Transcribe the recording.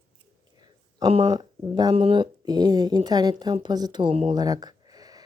Ama ben bunu internetten pazı tohumu olarak